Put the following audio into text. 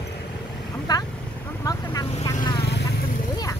Không tới, mới có 500, 550 à.